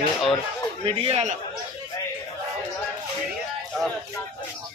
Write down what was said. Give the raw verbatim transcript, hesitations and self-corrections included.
और।